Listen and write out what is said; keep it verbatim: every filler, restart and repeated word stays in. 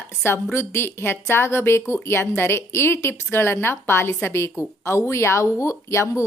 ಸಮೃದ್ಧಿ ಹೆಚ್ಚಾಗಬೇಕು ಎಂದರೆ ಈ ಟಿಪ್ಸ್ಗಳನ್ನು ಪಾಲಿಸಬೇಕು. ಅವು ಯಾವುವು ಎಂಬುದು.